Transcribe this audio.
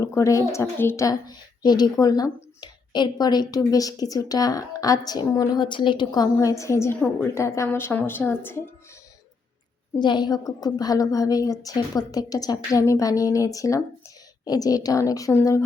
করে চাপড়িটা রেডি করলাম। এরপরে একটু বেশ কিছুটা আছে মনে হচ্ছিলো একটু কম হয়েছে, এই জন্য উল্টাতে আমার সমস্যা হচ্ছে। যাই হোক, খুব ভালোভাবেই হচ্ছে প্রত্যেকটা চাপড়ি আমি বানিয়ে নিয়েছিলাম। এই যে এটা অনেক সুন্দর।